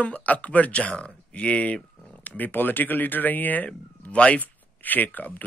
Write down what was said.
अकबर जहां, ये भी पॉलिटिकल लीडर रही हैं, वाइफ शेख अब्दुल।